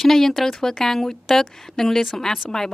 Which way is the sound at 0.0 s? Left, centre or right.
Centre.